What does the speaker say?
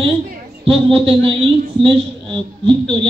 Թող մոտենա ինձ մեր Վիկտորիա։